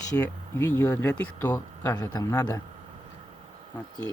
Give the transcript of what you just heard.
Ще відео для тих, хто каже, там надо ті.